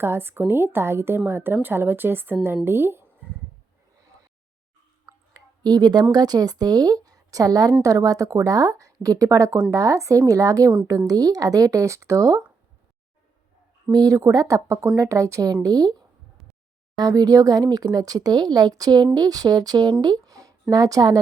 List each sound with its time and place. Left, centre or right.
0.0 s a woman's voice: right
5.7 s speech: right
14.0 s speech: right
15.6 s speech: right
20.2 s a sound: right